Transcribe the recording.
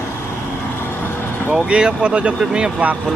โอเคครับก็ถ้าชอบคลิปนี้ฝากกด